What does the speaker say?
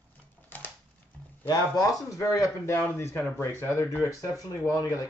Yeah, Boston's very up and down in these kind of breaks. They either do exceptionally well and you get like